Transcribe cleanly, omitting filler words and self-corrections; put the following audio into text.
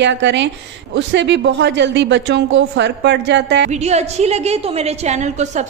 करें, उससे भी बहुत जल्दी बच्चों को फ़र्क पड़ जाता है। वीडियो अच्छी लगे तो मेरे चैनल को।